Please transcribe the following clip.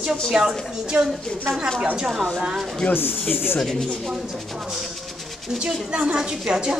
就裱，你就让他裱就好了。又省。你就让他去裱就好。